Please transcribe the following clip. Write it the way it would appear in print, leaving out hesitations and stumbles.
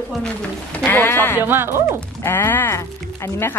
พี่โบช็อปเยอะมากโอ้ อันนี้แม่ค้า